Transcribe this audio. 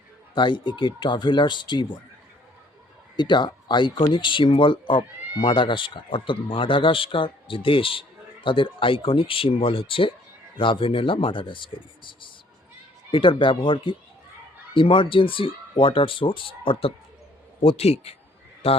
তাই একে travellers tree বলে। এটা iconic symbol of Madagascar, অর্থাৎ মাডাগাস্কার যে দেশ তাদের আইকনিক সিম্বল হচ্ছে রাভেনেলা মাডাগাস্কারিয়েন্সিস। এটার ব্যবহার কি? Emergency water source, অর্থাৎ পথিক তার।